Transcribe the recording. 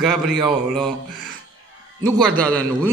Capriolo. Non guardate a noi,